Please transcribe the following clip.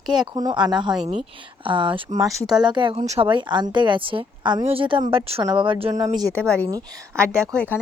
এখনও আনা হয়নি। মা শীতলাকে এখন সবাই আনতে গেছে। আমিও যেতাম, বাট সোনা বাবার জন্য আমি যেতে পারিনি। আর দেখো এখানে।